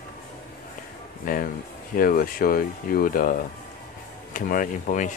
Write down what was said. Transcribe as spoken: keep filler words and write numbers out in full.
Then here will show you the camera information.